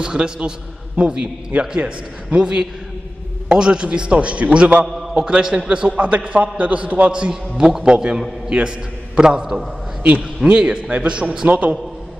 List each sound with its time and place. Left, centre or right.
0.0 s a man's voice: centre
4.8 s a man's voice: centre
10.0 s a man's voice: right
11.4 s a man's voice: right